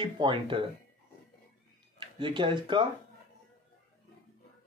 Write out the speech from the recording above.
Point है। ये क्या है इसका?